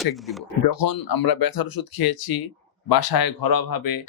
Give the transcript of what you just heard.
সেক দিব। যখন আমরা ব্যথার ওষুধ খেয়েছি বাসায় ঘরোয়াভাবে।